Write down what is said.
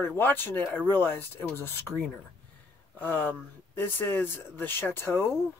Watching it, I realized it was a screener. This is The Chateau.